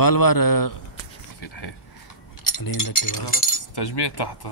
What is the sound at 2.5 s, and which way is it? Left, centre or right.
Speech, left.